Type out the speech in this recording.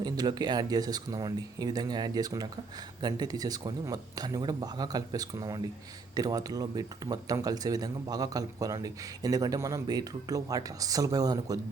ఇందులోకి యాడ్ చేసేసుకుందామండి. ఈ విధంగా యాడ్ చేసుకున్నాక గంటె తీసేసుకొని మొత్తాన్ని కూడా బాగా కలిపేసుకుందామండి. తిరువాతలో బీట్రూట్ మొత్తం కలిసే విధంగా బాగా కలుపుకోవాలండి. ఎందుకంటే మనం బీట్రూట్లో వాటర్ అస్సలు పోయకూడదండి.